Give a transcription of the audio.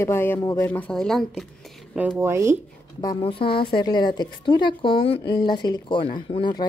Vaya a mover más adelante. Luego ahí vamos a hacerle la textura con la silicona, una.